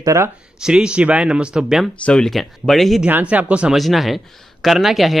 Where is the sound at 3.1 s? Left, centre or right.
Right.